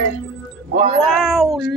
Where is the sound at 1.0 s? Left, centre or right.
Centre.